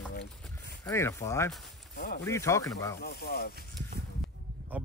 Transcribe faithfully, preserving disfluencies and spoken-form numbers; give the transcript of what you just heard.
That ain't a five. What are you talking about? Not a five.